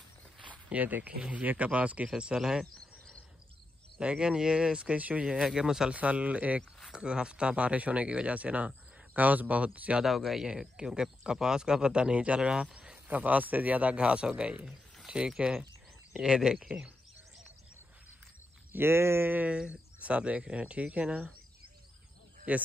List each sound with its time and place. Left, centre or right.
0.5 s a sound: right
1.0 s speech: right
2.1 s a man's voice: centre
4.0 s a man's voice: right
5.9 s speech: right
6.9 s speech: right
10.0 s speech: centre
11.0 s a man's voice: centre
12.7 s cricket: right
13.1 s a man's voice: right; by 16.9 s centre
18.7 s speech: right
19.7 s speech: right
22.5 s speech: right